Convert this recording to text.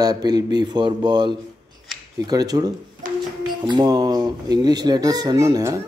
Apple, B for ball. ఇక్కడ చూడు అమ్మో, ఇంగ్లీష్ లెటర్స్ అన్నీ ఉన్నాయా?